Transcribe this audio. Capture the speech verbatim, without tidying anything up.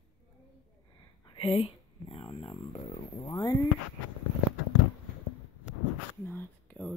Okay, now number one. Now let's go.